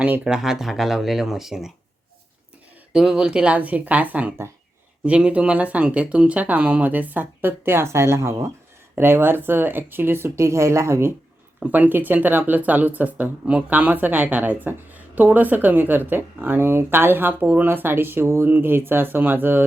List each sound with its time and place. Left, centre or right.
0.3 s speech: centre
2.9 s speech: centre; by 11.1 s right
11.6 s speech: right